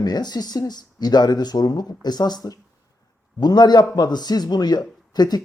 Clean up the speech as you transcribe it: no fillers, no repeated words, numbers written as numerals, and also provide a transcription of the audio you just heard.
Sizsiniz. İdarede sorumluluk esastır. Bunlar yapmadı, siz bunu tetik.